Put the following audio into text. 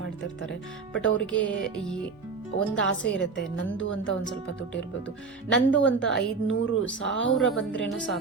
ಮಾಡ್ತಿರ್ತಾರೆ. ಬಟ್ ಅವರಿಗೆ ಈ ಒಂದು ಆಸೆ ಇರುತ್ತೆ, ನಂದು ಅಂತ ಒಂದು ಸ್ವಲ್ಪ ದುಡ್ಡು ಇರ್ಬೋದು, ನಂದು ಅಂತ 500, 1000 ಬಂದ್ರೇನು ಸಾಕು.